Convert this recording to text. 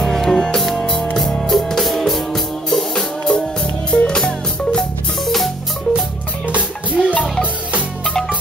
Yeah.